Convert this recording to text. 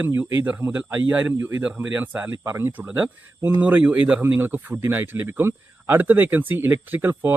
UAE ദിർഹം മുതൽ 5000 UAE ദിർഹം വരെയാണ് salary പറഞ്ഞിട്ടുള്ളത്. 300 UAE ദിർഹം നിങ്ങൾക്ക് ഫുഡിനായിട്ട് ലഭിക്കും. അടുത്ത വേക്കൻസി ഇലക്ട്രിക്കൽ.